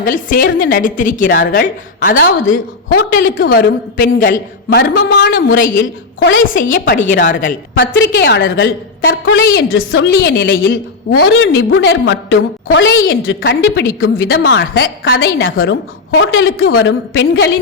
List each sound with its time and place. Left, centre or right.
0.0 s a woman's voice: left
3.4 s a woman's voice: left
4.8 s a woman's voice: left
6.4 s a woman's voice: left
6.9 s a woman's voice: left
7.2 s a woman's voice: left
7.8 s a woman's voice: left